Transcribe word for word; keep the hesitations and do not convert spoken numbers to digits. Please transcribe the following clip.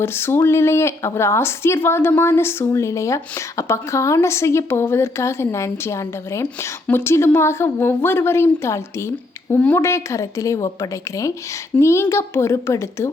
ஒரு சூழ்நிலையை, ஒரு ஆசீர்வாதமான சூழ்நிலையை அப்பா காண செய்ய போவதற்காக நன்றி ஆண்டவரே. முற்றிலுமாக ஒவ்வொருவரையும் தாழ்த்தி உம்முடைய கரத்திலே ஒப்படைக்கிறேன். நீங்கள் பொறுப்பெடுத்து.